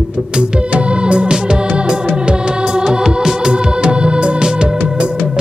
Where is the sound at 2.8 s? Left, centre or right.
Centre.